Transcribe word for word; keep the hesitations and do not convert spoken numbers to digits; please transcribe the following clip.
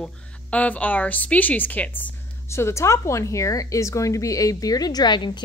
Of our species kits. So the top one here is going to be a bearded dragon kit.